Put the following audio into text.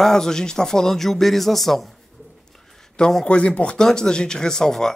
A gente está falando de uberização. Então, é uma coisa importante da gente ressalvar.